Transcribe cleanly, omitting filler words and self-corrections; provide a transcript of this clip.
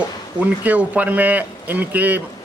उनके ऊपर में इनके।